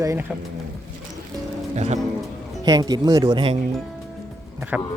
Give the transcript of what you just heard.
อยๆนะครับ แหงติดมือโดนแหง นะครับ